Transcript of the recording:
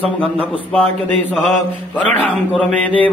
गन्धपुष्पाख्यदेशः करुणां कुरु मे देव।